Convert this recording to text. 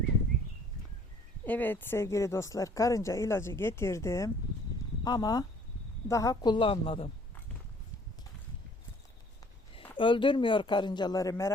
Evet sevgili dostlar, karınca ilacı getirdim ama daha kullanmadım. Öldürmüyor karıncaları, merak.